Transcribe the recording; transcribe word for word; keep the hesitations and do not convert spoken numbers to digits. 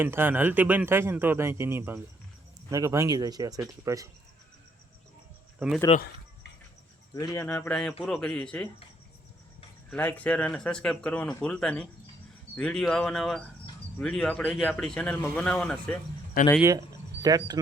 બંધ થાય ને હલતી બંધ થાય છે ને તો ત્યાંથી નહીં ભાંગે, નકર ભાંગી જાય છે આ છત્રી પાછી. તો મિત્રો, વિડીયોને આપણે અહીંયા પૂરો કરીએ છીએ. લાઇક, શેર અને સબસ્ક્રાઈબ કરવાનું ભૂલતા નહીં. વિડીયો આવા નવા વિડીયો આપણે હજી આપણી ચેનલમાં બનાવવાના છે અને હજી ટ્રેક્ટર.